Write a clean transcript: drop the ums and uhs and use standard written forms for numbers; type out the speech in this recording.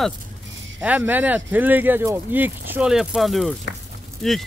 Ha, mana tiliga javob, ikki tish olyapman deyaversin. Ikki.